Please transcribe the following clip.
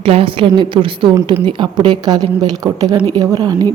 గ్లాసులన్నీ తుడుస్తూ ఉంటుంది. అప్పుడే calling bell కొట్టగానే ఎవరా అని.